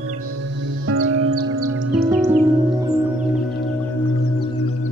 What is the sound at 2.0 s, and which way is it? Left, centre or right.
Music, centre.